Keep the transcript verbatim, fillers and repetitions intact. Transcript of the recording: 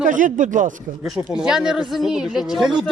Скажіть, будь ласка. Ви що, повноважена Я не розумію, якась особа, до якої ви для чого.